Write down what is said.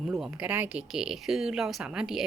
ลวมๆก็ได้เก๋ๆ คือเราสามารถ DIY